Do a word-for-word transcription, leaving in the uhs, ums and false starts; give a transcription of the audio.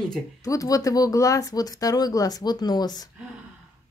Тут вот его глаз, вот второй глаз, вот нос.